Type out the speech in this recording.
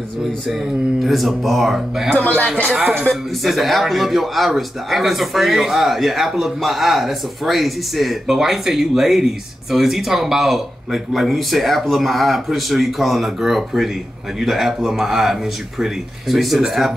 Is what he's saying. That is a bar. But he said the apple of your iris. The iris in your eye. Yeah, apple of my eye. That's a phrase. He said. But why he said you ladies? So is he talking about like when you say apple of my eye, I'm pretty sure you calling a girl pretty. Like you the apple of my eye means you pretty. So he said the apple.